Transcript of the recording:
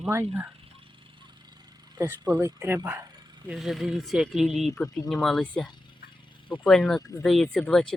Нормально. Теж полить треба. І вже дивіться, як лілії попіднімалися. Буквально, здається, 2 чи